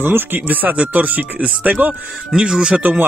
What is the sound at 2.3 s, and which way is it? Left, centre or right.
Speech, right.